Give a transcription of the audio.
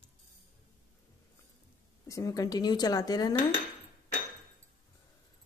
इसे हमें कंटिन्यू चलाते रहना है।